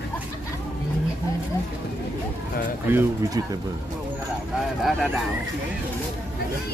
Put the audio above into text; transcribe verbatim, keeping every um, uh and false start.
Grilled vegetable.